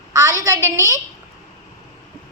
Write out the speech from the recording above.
ఆలుగడ్డని.